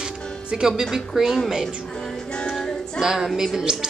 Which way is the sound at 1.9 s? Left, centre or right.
Centre.